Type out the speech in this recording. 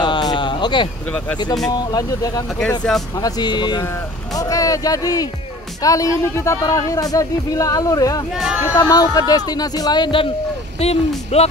Oke. Terima kasih. Kita mau lanjut ya Kang. Oke, siap. Makasih. Semoga. Oke, jadi kali ini kita terakhir ada di Villa Alur ya. Kita mau ke destinasi lain dan tim